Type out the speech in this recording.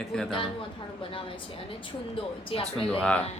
મેથીના ધાણા. ગુંદાનું અથાણું બનાવે છે અને છુંદો જે આપણે લઈને છુંદો, હા.